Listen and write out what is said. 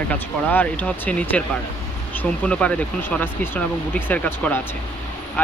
কাজ করা। আর এটা হচ্ছে নিচের পাড়, সম্পূর্ণ পাড়ে দেখুন স্বরাজ স্টোন এবং বুটিক্সের কাজ করা আছে। আর